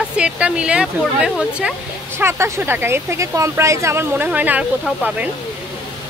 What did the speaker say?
সেটটা মিলে পড়বে হচ্ছে 2700 টাকা। এর থেকে কম প্রাইসে আমার মনে হয় না আর কোথাও পাবেন।